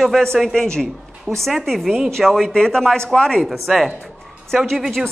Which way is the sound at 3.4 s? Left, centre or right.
Centre.